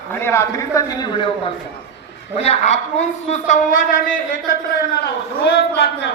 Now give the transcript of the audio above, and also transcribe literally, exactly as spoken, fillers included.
आणि रात्रीचा तिने व्हिडिओ कॉल केला. म्हणजे आपण सुसंवादाने एकत्र येणार आहोत. रोज बातम्या.